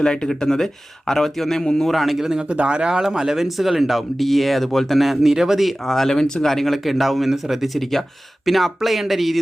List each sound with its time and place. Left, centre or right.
0.0 s speech: centre
2.5 s speech: right; by 9.4 s centre